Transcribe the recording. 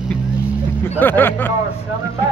The pace car's coming back.